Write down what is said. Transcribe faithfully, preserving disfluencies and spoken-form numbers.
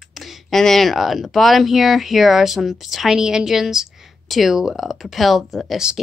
And then on the bottom here, here are some tiny engines to uh, propel the escape.